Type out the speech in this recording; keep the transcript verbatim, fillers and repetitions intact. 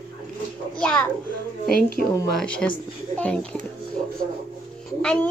Yeah. Thank you, Uma. She has, thank you.